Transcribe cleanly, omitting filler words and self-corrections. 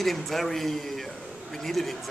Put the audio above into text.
Him very. We needed him.